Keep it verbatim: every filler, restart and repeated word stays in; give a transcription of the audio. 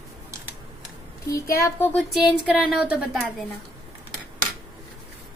ठीक है, आपको कुछ चेंज कराना हो तो बता देना।